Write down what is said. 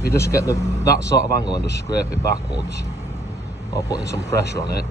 You just get that sort of angle and just scrape it backwards while putting some pressure on it.